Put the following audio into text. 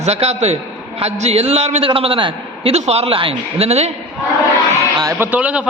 ஜக்காத்து, ஹஜ்ஜு எல்லாருமே இது கடமை தானே. இது ஃபர்ல் ஐன். இது என்னது? இப்போ தொழுகை.